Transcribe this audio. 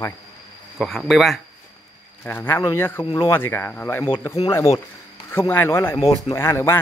Hành của hãng B3, hàng hãng luôn nhé, không lo gì cả. Loại 1 nó không có loại 1, không ai nói loại 1, loại 2, loại 3.